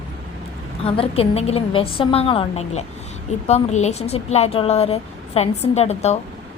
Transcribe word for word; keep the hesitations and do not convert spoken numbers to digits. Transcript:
അവർക്ക് എന്തെങ്കിലും വിഷമങ്ങളുണ്ടെങ്കിൽ, ഇപ്പം റിലേഷൻഷിപ്പിലായിട്ടുള്ളവർ ഫ്രണ്ട്സിന്റെ അടുത്തോ.